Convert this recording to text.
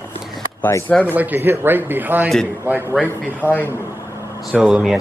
Like, it sounded like it hit right behind me, like right behind me. So let me ask.